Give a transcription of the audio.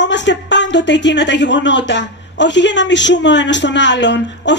Θυμόμαστε πάντοτε εκείνα τα γεγονότα, όχι για να μισούμε ο ένας τον άλλον, όχι.